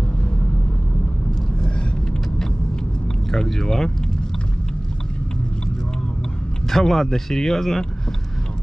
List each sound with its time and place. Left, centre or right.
3.3 s speech: centre
6.7 s speech: centre